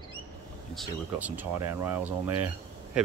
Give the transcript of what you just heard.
You can see we've got some tie down rails on there.